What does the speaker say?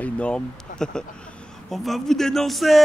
Énorme. On va vous dénoncer.